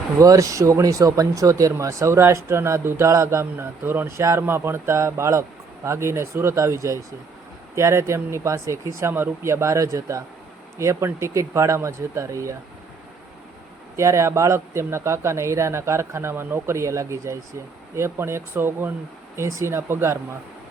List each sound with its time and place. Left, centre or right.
0.2 s speech: right
13.9 s speech: right
19.4 s speech: right